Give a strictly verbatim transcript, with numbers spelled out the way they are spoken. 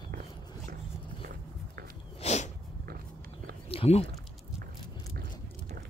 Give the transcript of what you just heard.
Come on.